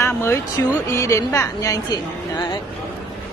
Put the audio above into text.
Mới chú ý đến bạn nha anh chị. Đấy.